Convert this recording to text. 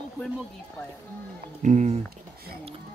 골목이 이뻐요.